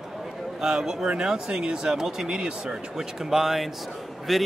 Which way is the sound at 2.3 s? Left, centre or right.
Right.